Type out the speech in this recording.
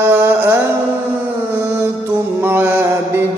أنتم عابدون.